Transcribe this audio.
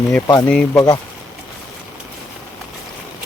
आणि हे पाणी बघा.